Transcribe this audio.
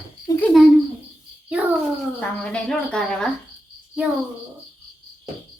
നിനക്ക് ഞാനും യോ. തമ്മനയിൽ കൊടുക്കാനടാ. യോ.